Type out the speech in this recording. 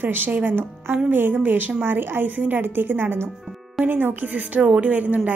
ഫ്രഷായി വന്നു. അവൻ വേഗം വേഷം മാറി ഐസുവിന്റെ അടുത്തേക്ക് നടന്നു. അവനെ നോക്കി സിസ്റ്റർ ഓടി വരുന്നുണ്ടായി.